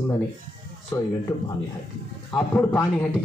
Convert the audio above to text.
అని. So he went to Panihati. అప్పుడు పానీహట్టికి.